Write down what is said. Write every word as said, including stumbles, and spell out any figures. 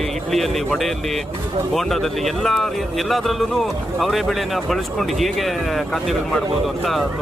ಇಡ್ಲಿಯಲ್ಲಿ, ವಡೆಯಲ್ಲಿ, ಬೋಂಡಾದಲ್ಲಿ, ಎಲ್ಲ ಎಲ್ಲದರಲ್ಲೂ ಅವರೇ ಬೇಳೆನ ಬಳಸ್ಕೊಂಡು ಹೇಗೆ ಖಾದ್ಯಗಳು ಮಾಡ್ಬೋದು ಅಂತ.